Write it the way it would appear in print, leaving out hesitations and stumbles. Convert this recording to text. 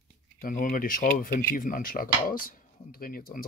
Dann holen wir die Schraube für den Tiefenanschlag raus und drehen jetzt unsere.